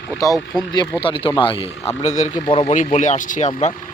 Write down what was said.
কোথাও ফোন দিয়ে প্রতারিত না হয়ে। আপনাদেরকে বরাবরই বলে আসছি আমরা।